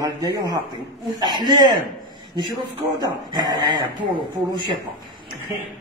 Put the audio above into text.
هكذايا وهابطين والاحلام نشرو سكودا بولو شابه.